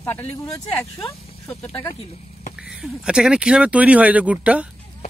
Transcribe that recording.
পাটালি গুড় হচ্ছে 170 টাকা কিলো। আচ্ছা, এখানে কিভাবে তৈরি হয় যে গুড়টা?